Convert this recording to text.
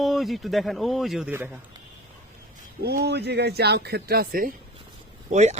ওই যে একটু দেখান, ওই যে ওদিকে দেখা, ওই যে গাইস যে আখ ক্ষেতটা আছে, ওই।